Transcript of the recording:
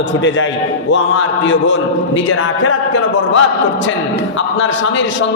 ছুটে যাই। ও আমার প্রিয় বোন, নিজের আখেরাত কেন বরবাদ করছেন? আপনার স্বামীর।